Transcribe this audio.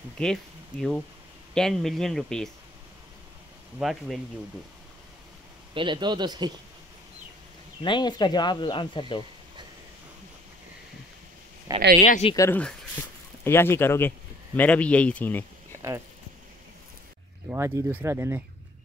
Give you 10 million rupees, what will you do? पहले दो दो सही। नहीं, इसका जवाब आंसर दो। अरे अय्याशी करूँगा। अय्याशी करोगे? मेरा भी यही सीन है। तो आज ही दूसरा दिन है।